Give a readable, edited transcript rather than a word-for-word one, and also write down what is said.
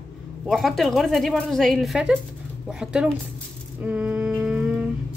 واحط الغرزه دي برضو زي اللي فاتت، واحط لهم.